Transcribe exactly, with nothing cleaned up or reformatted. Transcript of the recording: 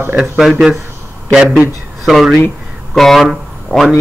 Asparagus, cabbage, celery, corn, onion.